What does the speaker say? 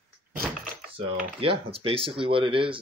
So yeah, that's basically what it is.